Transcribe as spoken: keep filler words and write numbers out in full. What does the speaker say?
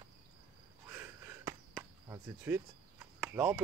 Ainsi de suite. Là, on peut